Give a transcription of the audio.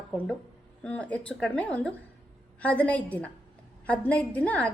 ಹಾಕ್ಕೊಂಡು ಹೆಚ್ಚು ಕಡಿಮೆ ಒಂದು 15 ದಿನ, 15 ದಿನ.